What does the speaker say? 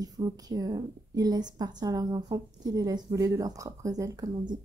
Il faut qu'ils laissent partir leurs enfants, qu'ils les laissent voler de leurs propres ailes, comme on dit.